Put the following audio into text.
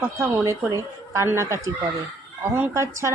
কথা মনে করে কান্নাকাটি করে। অহংকার ছাড়া।